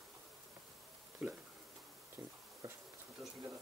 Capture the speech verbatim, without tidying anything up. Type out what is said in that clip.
Tyle. Dziękuję. Proszę. Mateusz Migata.